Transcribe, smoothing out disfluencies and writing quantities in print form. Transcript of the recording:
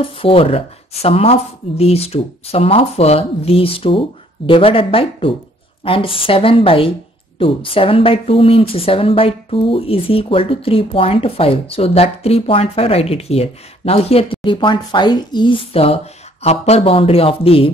4, sum of these two, sum of these two divided by 2, and 7 by 2. 7 by 2 means 7 by 2 is equal to 3.5. So that 3.5, write it here. Now here 3.5 is the upper boundary of the